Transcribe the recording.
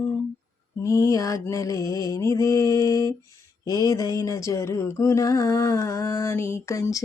నీ ఆజ్ఞ లేనిదే ఏదైనా జరుగునా? నీ కంచె.